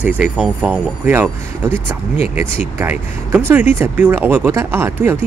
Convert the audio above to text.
四四方方喎，佢又有啲枕形嘅設計，咁所以呢隻錶呢，我又覺得啊都有啲。